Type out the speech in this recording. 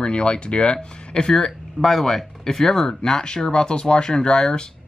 And you like to do it. By the way, if you're ever not sure about those washer and dryers,